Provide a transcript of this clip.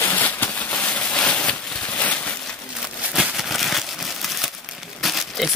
If